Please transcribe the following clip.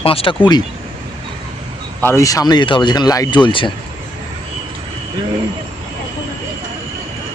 5টা 20। আর ওই সামনে যেতে হবে যেখানে লাইট জ্বলছে।